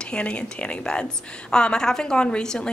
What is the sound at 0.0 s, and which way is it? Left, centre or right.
A woman's voice, centre.